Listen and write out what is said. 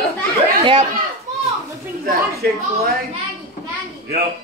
Yep. Is that Chick-fil-A? Yep.